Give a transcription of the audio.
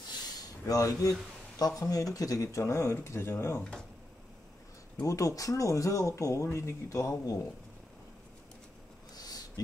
야, 이게 딱 하면 이렇게 되겠잖아요. 이렇게 되잖아요. 이것도 쿨러 은색하고 또 어울리기도 하고.